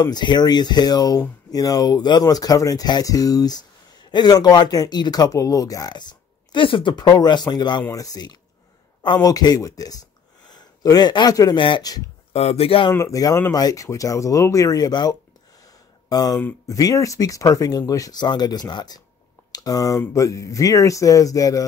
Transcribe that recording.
them is hairy as hell. You know, the other one's covered in tattoos. They're going to go out there and eat a couple of little guys. This is the pro wrestling that I want to see. I'm okay with this. So then after the match, they got on the mic, which I was a little leery about. Veer speaks perfect English. Sanga does not. But Veer says that